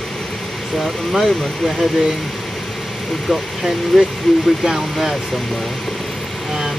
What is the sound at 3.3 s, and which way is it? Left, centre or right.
Speech, centre.